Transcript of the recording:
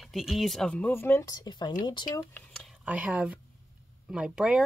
The ease of movement if I need to. I have my brayer.